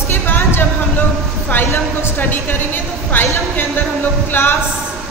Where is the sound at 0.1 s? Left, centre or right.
Left.